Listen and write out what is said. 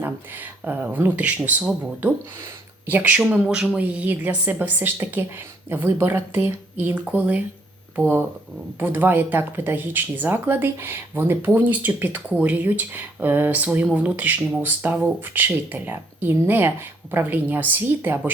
Нам внутрішню свободу, якщо ми можемо її для себе все ж таки вибороти інколи, бо буває так, педагогічні заклади, вони повністю підкорюють своєму внутрішньому уставу вчителя. І не управління освіти або